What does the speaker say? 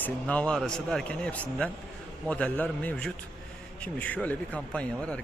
Navara'sı derken hepsinden modeller mevcut. Şimdi şöyle bir kampanya var.